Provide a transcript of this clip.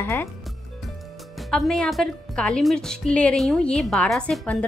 है। अब मैं यहाँ पर काली मिर्च ले रही हूँ, ये 12 से 15।